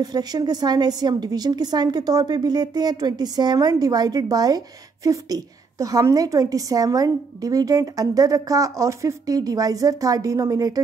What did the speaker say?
Fraction के sign है, इसे हम डिवीजन के साइन के तौर पे भी लेते हैं। 27 डिवाइडेड बाय 50, तो हमने 27 डिविडेंड अंदर रखा और 50 डिवाइज़र था, डिनोमिनेटर।